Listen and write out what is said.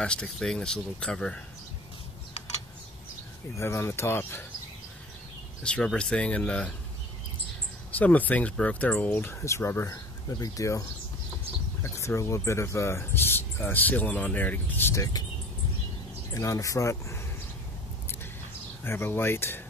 Plastic thing, this little cover you have on the top, this rubber thing, and some of the things broke. They're old. It's rubber, no big deal. I can throw a little bit of sealant on there to get it to stick. And on the front, I have a light.